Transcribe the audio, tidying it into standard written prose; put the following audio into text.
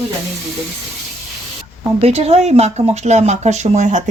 Better হয় মাখা মশলা মাখার সময় হাতে।